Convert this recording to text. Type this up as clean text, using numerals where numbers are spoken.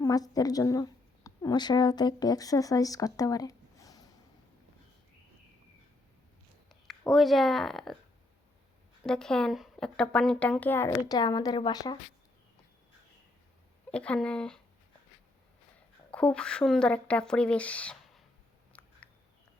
মাছদের জন্য, মশারা যাতে একটু এক্সারসাইজ করতে পারে। ওই যে দেখেন একটা পানির ট্যাঙ্কি, আর ওইটা আমাদের বাসা। এখানে খুব সুন্দর একটা পরিবেশ।